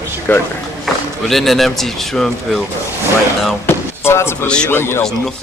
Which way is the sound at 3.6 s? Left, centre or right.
Left.